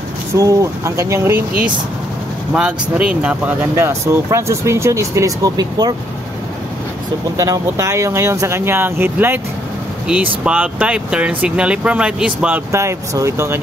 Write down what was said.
So ang kanyang rim is mags na rin, napakaganda. So front suspension is telescopic fork. So punta naman po tayo ngayon sa kanyang headlight is bulb type. Turn signal left from right is bulb type. So ito ang